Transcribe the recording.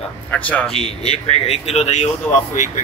अच्छा जी, 1 किलो दही हो तो आपको एक।